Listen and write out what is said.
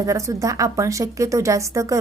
सुद्धा आपण शक्यतो जास्त करून.